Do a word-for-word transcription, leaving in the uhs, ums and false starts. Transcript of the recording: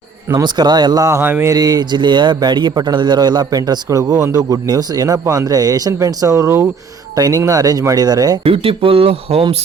ನಮಸ್ಕಾರ ಎಲ್ಲ ಹಾವೇರಿ ಜಿಲ್ಲೆಯ ಬ್ಯಾಡಗಿ ಪಟ್ಟಣದಲ್ಲಿರೋ ಎಲ್ಲ ಪೇಂಟರ್ಸ್ಗಳಿಗೂ ಒಂದು ಗುಡ್ ನ್ಯೂಸ್. ಏನಪ್ಪಾ ಅಂದರೆ, ಏಷ್ಯನ್ ಪೇಂಟ್ಸ್ ಅವರು ಟ್ರೈನಿಂಗ್ನ ಅರೇಂಜ್ ಮಾಡಿದ್ದಾರೆ. Beautiful homes.